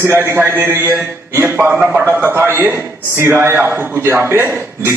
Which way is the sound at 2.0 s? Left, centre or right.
Right.